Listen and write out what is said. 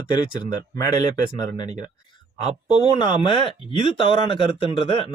தெரிவிச்சிருந்தார். மேடையிலே பேசினாருன்னு நினைக்கிறேன். அப்பவும் நாம இது தவறான கருத்துன்றதை.